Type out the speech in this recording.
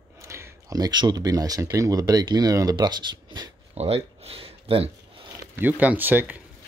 I make sure to be nice and clean with the brake cleaner and the brushes. All right, then you can check.